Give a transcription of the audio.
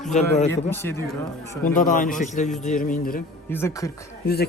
Güzel bir ayakkabı. 77 euro. Şöyle Bunda da aynı Lacoste. şekilde %20 indirim. %40.